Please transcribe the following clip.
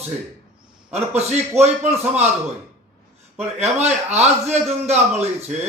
છે. અને પછી કોઈ પણ સમાજ હોય, પણ એમાંય આજ જે ગંગા મળી છે.